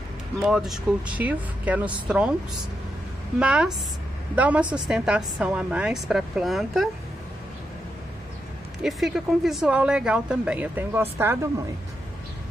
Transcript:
Modo de cultivo, que é nos troncos, mas dá uma sustentação a mais para a planta e fica com um visual legal também. Eu tenho gostado muito.